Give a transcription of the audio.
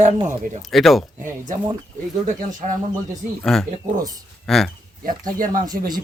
8.5 মণ হবে এটা। এটাও? হ্যাঁ, যেমন এই গরুটা কেন 8.5 মণ বলতেছি, এটা ক্রস। হ্যাঁ। এর থেকে আর মাংস বেশি।